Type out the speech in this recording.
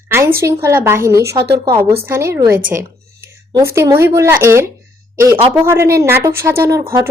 আইন শৃঙ্খলা বাহিনী সতর্ক অবস্থানে রয়েছে। মুফতি মহিবুল্লাহ এর এই অপহরণের নাটক সাজানোর ঘটনা।